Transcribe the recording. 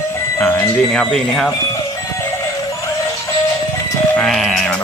วิ่งนี่ครับวิ่งนี่ครับ